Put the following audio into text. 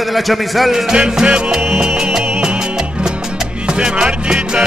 De la Chamizal. El cebú y se marchita.